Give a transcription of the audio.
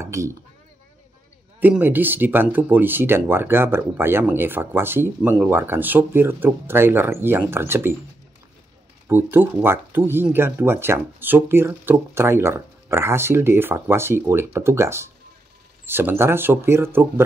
Pagi. Tim medis dibantu polisi dan warga berupaya mengevakuasi, mengeluarkan sopir truk trailer yang terjepit. Butuh waktu hingga 2 jam, sopir truk trailer berhasil dievakuasi oleh petugas. Sementara sopir truk.